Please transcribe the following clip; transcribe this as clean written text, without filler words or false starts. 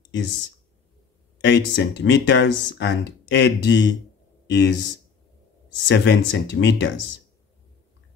is 8 centimeters and AD is 7 centimeters.